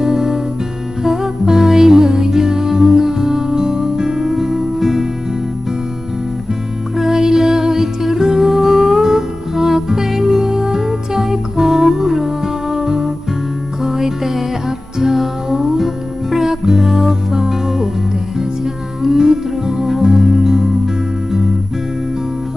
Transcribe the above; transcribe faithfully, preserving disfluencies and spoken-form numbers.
เพ้อไปเมื่อยามเหงา ใครเลยจะรู้ หากเป็นเหมือนใจของเรา คอยแต่อับเฉา รักเราเฝ้าแต่ช้ำตรง